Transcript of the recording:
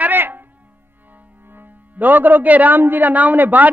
अरे। डोकरो के राम जी रा नाम ने।